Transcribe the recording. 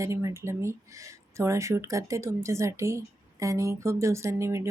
तरी म्हटलं मी थोडं शूट करते तुमच्यासाठी आणि खूप दिवसांनी व्हिडिओ.